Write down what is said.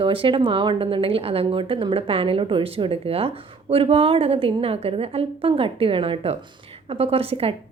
ദോശയുടെ മാവുണ്ടെന്നുണ്ടെങ്കിൽ അതങ്ങോട്ട് നമ്മുടെ പാനിലോട്ട് ഒഴിച്ചു കൊടുക്കുക. ഒരുപാടങ്ങ് തിന്നാക്കരുത്, അല്പം കട്ടി വേണം കേട്ടോ. അപ്പോൾ കുറച്ച്